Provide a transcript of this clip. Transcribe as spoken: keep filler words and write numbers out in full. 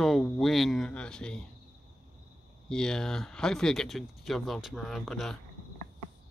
When, let's see. Yeah, hopefully I get to a vlog tomorrow. I've got a.